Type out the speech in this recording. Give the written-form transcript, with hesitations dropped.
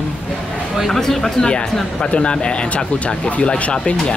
Yeah, Pratunam and Chatuchak. If you like shopping, yeah.